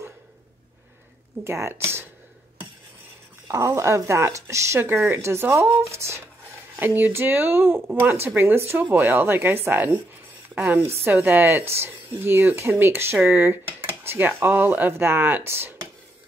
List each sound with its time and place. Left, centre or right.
1.4 s speech: right
3.4 s speech: right
6.8 s a woman's voice: right